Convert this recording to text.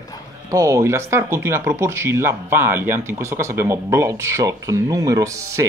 Poi la Star continua a proporci la Valiant, in questo caso abbiamo Bloodshot numero 6.